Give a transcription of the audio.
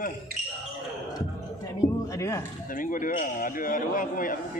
Setiap minggu ada lah. Setiap minggu ada lah. Ada orang aku main, aku.